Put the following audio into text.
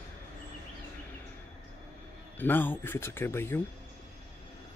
Now, if it's okay by you,